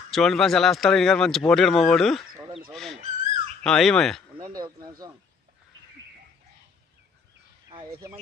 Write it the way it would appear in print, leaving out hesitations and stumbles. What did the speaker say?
చూడండి ఫ్రెండ్స్ ఎలా వేస్తాడు ఈయన గారు, మంచి పోటీ మా వాడు. చూడండి చూడండి. అయ్యి మాయ. ఉండండి ఒక నిమిషం.